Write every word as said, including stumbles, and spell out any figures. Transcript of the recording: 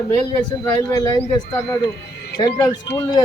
మేలు చేసిన railway line తెస్తున్నాడు, central school.